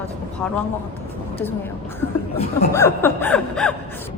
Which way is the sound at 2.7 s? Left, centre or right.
Centre.